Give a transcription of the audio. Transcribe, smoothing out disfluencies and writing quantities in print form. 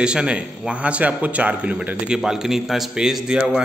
Station है वहाँ से आपको 4 किलोमीटर। देखिए बालकनी इतना स्पेस दिया हुआ।